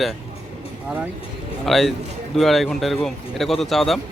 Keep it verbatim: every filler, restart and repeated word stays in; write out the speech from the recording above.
আড়াই। আড়াই, দুই আড়াই ঘন্টা এরকম। এটা কত চা দাম?